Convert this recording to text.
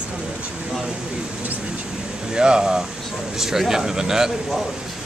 Yeah, just try getting to the net.